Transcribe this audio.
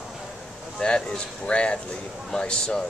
That is Bradley, my son.